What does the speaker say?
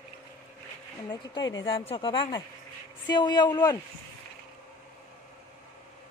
Em lấy cái cây này ra em cho các bác này. Siêu yêu luôn.